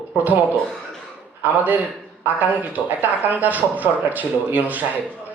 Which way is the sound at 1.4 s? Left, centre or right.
Right.